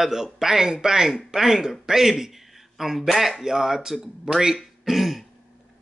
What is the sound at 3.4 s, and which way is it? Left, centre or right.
Speech, centre.